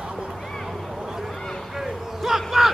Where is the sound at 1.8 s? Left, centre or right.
Centre.